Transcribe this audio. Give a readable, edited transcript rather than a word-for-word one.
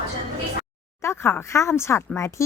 ก็ขอข้ามช็อตมาที่